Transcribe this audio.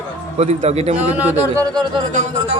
প্রদীপ দাও, গেটের মুখে দুটো দেবে। ধরো ধরো ধরো ধরো।